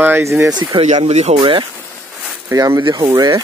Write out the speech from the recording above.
ꯃꯥꯏꯁꯤꯅꯦ ꯁꯤ ꯈꯔ ꯌꯥꯟꯕꯗꯤ ꯍꯧꯔꯦ, ꯈꯔ ꯌꯥꯟꯕꯗꯤ ꯍꯧꯔꯦ꯫